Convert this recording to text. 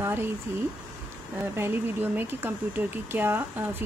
रही थी पहली वीडियो में कि कंप्यूटर की क्या।